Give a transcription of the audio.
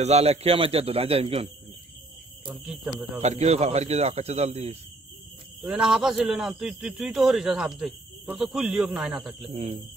জাল এক খেয়ে মাইতে তো না যাই কেন? তখন কি ফারকে ফারকে আকাশে জাল দিস. তুই না হাফা ছিল না, তুই তুই তুই তো হরিস হাফ দে, তোর তো খুললি হোক নাই না থাকলে।